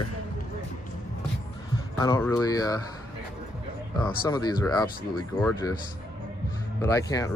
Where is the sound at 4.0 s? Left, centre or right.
Centre.